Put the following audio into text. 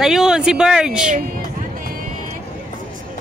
Ayun, si Burge.